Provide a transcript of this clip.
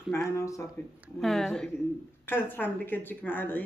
معانا وصافي. قالت شحال ملي كتجيك مع العيد.